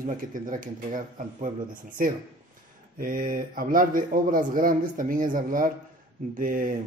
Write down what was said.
Que tendrá que entregar al pueblo de Salcedo. Hablar de obras grandes también es hablar de